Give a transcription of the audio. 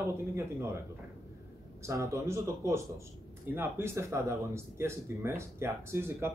Από την ίδια την Oracle. Ξανατονίζω το κόστος. Είναι απίστευτα ανταγωνιστικές οι τιμές και αξίζει κάποιος.